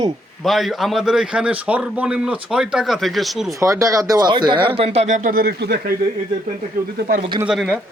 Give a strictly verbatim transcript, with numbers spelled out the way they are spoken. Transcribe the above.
ভাই, আমাদের এখানে সর্বনিম্ন ছয় টাকা থেকে শুরু। ছয় টাকা দেওয়া আছে। ছয় টাকার হ্যাঁ? প্যান্টটা আমি আপনাদের একটু দেখাই দিই। এই যে প্যান্টটা কেউ দিতে পারবো কিনা জানি না।